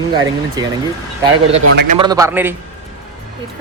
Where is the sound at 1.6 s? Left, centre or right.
Right.